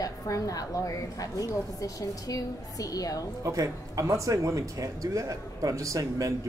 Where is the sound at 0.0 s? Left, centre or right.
Left.